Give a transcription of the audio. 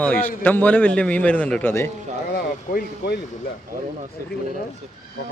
ഇഷ്ടം പോലെ വലിയ മീൻ വരുന്നുണ്ട് കേട്ടോ. അതെ. கோயில்.